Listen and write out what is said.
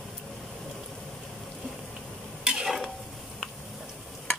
(no speech)